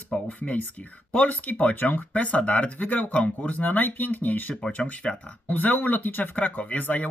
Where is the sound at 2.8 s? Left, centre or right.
Left.